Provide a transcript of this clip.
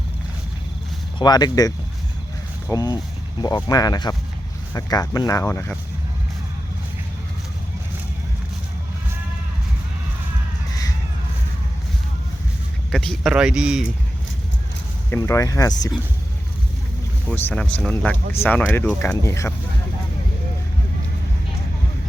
เพราะว่าดึกๆ ผมบ่ออกมานะครับ อากาศมันหนาวนะครับ กะทิอร่อยดี M150 ผู้สนับสนุนหลักสาวน้อยฤดูกาลนี้ครับ